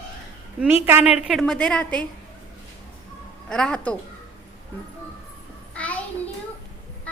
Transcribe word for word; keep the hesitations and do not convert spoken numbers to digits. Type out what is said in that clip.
मी कानडखेडमध्ये राहते, राहतो. I live.